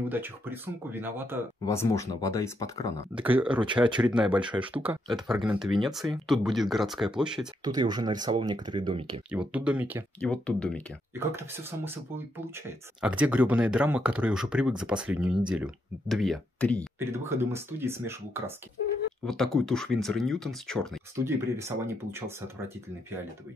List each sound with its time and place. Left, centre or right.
0.1 s speech: centre
1.7 s speech: centre
3.2 s speech: centre
7.6 s speech: centre
9.3 s speech: centre
11.1 s speech: centre
17.0 s speech: centre
19.2 s speech: centre
21.2 s speech: centre